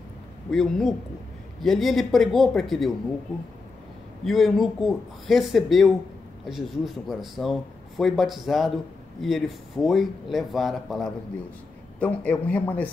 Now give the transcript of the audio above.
O eunuco. E ali ele pregou para aquele eunuco, e o eunuco recebeu a Jesus no coração, foi batizado e ele foi levar a palavra de Deus. Então é um remanescente.